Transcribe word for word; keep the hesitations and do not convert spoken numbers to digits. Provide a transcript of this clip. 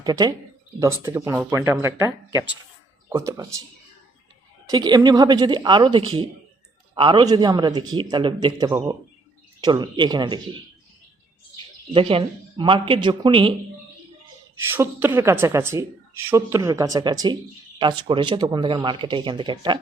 মার্কেটে দশ থেকে পনেরো পয়েন্ট আমরা একটা ক্যাপচার করতে পারছি। ঠিক এমনিভাবে যদি আরও দেখি, আরও যদি আমরা দেখি, তাহলে দেখতে পাবো। চলুন এখানে দেখি। দেখেন, মার্কেট যখনই সত্তরের কাছাকাছি সত্তরের কাছাকাছি টাচ করেছে, তখন দেখেন মার্কেটে এখান থেকে একটা।